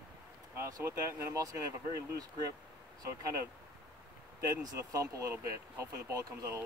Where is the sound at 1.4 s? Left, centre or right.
Right.